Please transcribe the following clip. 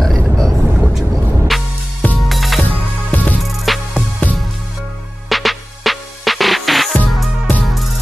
Of Portugal.